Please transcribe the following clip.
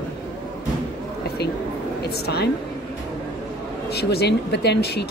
I think it's time. She was in, but then she